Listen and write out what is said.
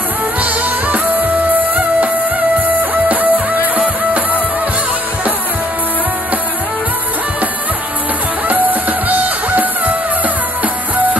(no speech)